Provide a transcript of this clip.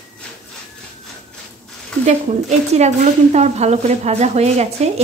দেখুন, এই চিড়াগুলো কিন্তু আমার ভালো করে ভাজা হয়ে গেছে।